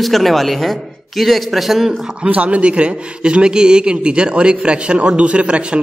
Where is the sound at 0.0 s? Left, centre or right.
Centre.